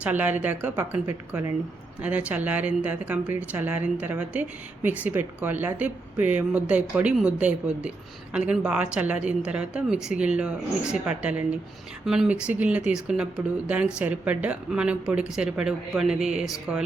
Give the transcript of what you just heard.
చల్లారిదాకా పక్కన పెట్టుకోవాలండి. అదే చల్లారిన తర్వాత, కంప్లీట్ చల్లారిన తర్వాతే మిక్సీ పెట్టుకోవాలి. లేకపోతే పొడి ముద్ద అయిపోద్ది. అందుకని బాగా చల్లారిన తర్వాత మిక్సీ గిన్నెలో మిక్సీ పట్టాలండి. మనం మిక్సీ గిన్నెలో తీసుకున్నప్పుడు దానికి సరిపడ్డ, మన పొడికి సరిపడ ఉప్పు అనేది వేసుకోవాలి.